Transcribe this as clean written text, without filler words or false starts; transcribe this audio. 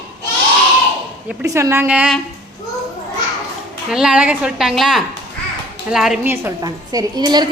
எப்படி சொன்னாங்க? நல்லா அழகாக சொல்லிட்டாங்களா? நல்லா அருமையாக சொல்லிட்டாங்க. சரி, இதில் இருக்க.